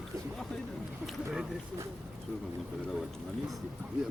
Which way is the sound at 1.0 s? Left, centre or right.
Centre.